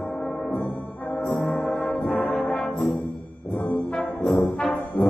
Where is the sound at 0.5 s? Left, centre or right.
Left.